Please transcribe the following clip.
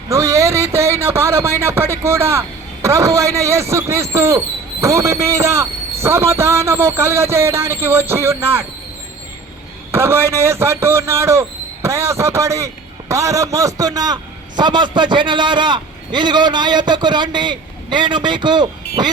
నువ్వు ఏ రీతి అయినా భారమైనప్పటికీ కూడా ప్రభు అయిన యేసుక్రీస్తు భూమి మీద సమాధానము కలుగజేయడానికి వచ్చి ఉన్నాడు. ప్రభు అయిన యేసు అంటూ ఉన్నాడు, ప్రయాసపడి భారం మోస్తున్న సమస్త జనులారా, ఇదిగో నా యొద్దకు రండి, నేను మీకు.